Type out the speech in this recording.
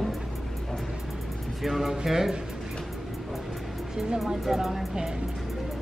You feeling okay? She doesn't like that on her head.